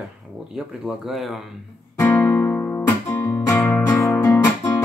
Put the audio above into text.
Вот, я предлагаю.